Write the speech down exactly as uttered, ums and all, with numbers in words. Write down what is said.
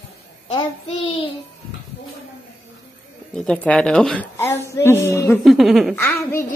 Eu fiz. Eita caramba. Eu fiz. Árvore.